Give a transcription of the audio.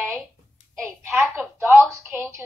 A pack of dogs came to.